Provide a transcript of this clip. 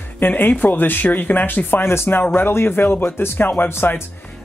In April of this year. You can actually find this now readily available at discount websites.